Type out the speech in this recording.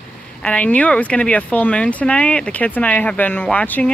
And I knew it was going to be a full moon tonight. The kids and I have been watching